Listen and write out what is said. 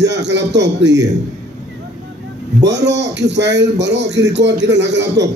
Ïa ka laptop na ïing. Baroh ki file, baroh ki record ki don ha ka laptop.